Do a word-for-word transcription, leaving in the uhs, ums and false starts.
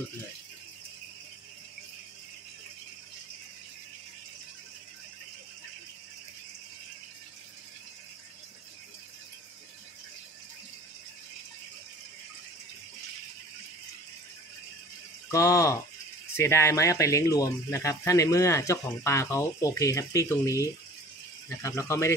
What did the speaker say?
ดเลย ก็เสียดายไหมเอาไปเลี้ยงรวมนะครับถ้าในเมื่อเจ้าของปลาเขาโอเค happy ตรงนี้ นะครับแล้วเขาไม่ได้